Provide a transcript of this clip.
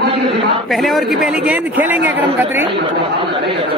पहले ओवर की पहली गेंद खेलेंगे अकरम खत्री।